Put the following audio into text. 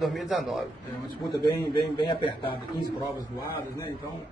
2019. É uma disputa bem, bem, bem apertada, 15 provas voadas, né? Então.